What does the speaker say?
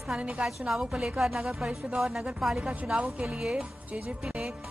स्थानीय निकाय चुनावों को लेकर नगर परिषद और नगर पालिका चुनावों के लिए जेजेपी ने